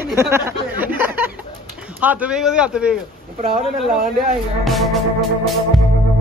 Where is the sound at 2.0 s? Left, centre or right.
Centre.